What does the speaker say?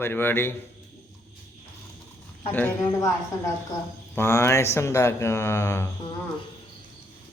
പരിപാടി? പച്ചരിയോണ്ട് പായസം ഉണ്ടാക്കുക. പായസം ഉണ്ടാക്കുക. ആ.